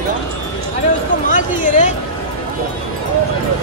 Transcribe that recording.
अरे उसको माल चाहिए रे।